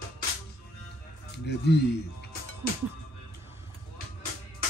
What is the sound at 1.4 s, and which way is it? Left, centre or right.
Speech, left.